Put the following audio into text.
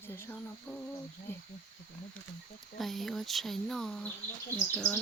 Cov zaub no puag pem, pais ua tshais noj, yuav pais ua.